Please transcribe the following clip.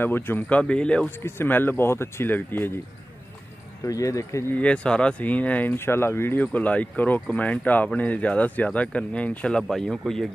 वो झुमका बेल है, उसकी स्मेल बहुत अच्छी लगती है जी। तो ये देखें जी, ये सारा सीन है। इंशाल्लाह वीडियो को लाइक करो, कमेंट आपने ज़्यादा से ज़्यादा करने हैं। इंशाल्लाह भाइयों को ये।